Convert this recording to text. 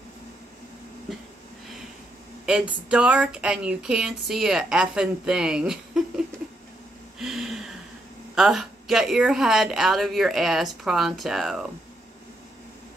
It's dark and you can't see a effing thing. Get your head out of your ass pronto.